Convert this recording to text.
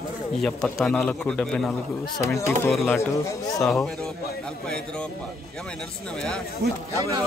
74 74 74 lot Saaho. 45 రూపాయలు. ఏమైనా నడుస్తున్నావా?